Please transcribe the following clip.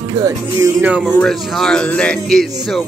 Cut, you numerous harlot is so.